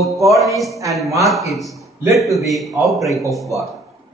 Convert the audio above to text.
Colonies and markets led to the outbreak of war.